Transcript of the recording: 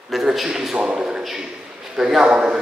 Le 3C chi sono le 3C? Speriamo le